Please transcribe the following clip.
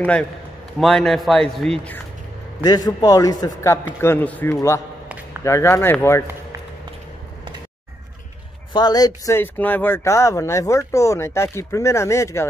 Mais nós faz vídeo. Deixa o Paulista ficar picando os fios lá. Já já nós volta. Falei pra vocês que nós voltava, nós voltou, nós tá aqui. Primeiramente, galera,